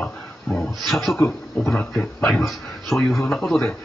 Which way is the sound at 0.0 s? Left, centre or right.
Centre.